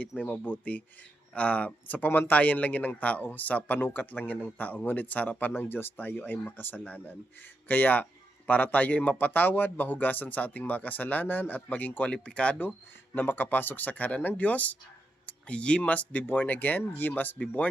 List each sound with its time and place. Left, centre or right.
0.2 s speech: left
12.1 s speech: centre
13.1 s speech: left
15.3 s a sound: centre
15.8 s speech: left